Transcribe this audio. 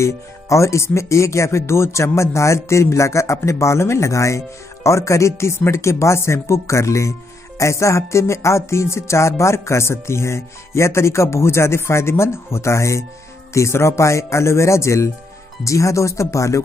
और इसमें 1 या फिर 2 चम्मच नारियल तेल मिलाकर अपने बालों में लगाएं और करीब 30 मिनट के बाद शैम्पू कर लें। ऐसा हफ्ते में आप 3 से 4 बार कर सकती हैं। यह तरीका बहुत ज़्यादा फायदेमंद होता है। तीसरा उपाय, aloe vera gel. जी हाँ दोस्तों, बालों